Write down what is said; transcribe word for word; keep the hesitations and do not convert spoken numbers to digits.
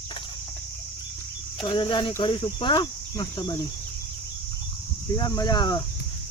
તળેલાની કઢી super મસ્ત બની, પીવાની મજા આવે.